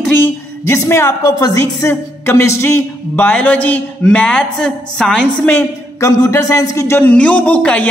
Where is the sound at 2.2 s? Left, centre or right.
Left.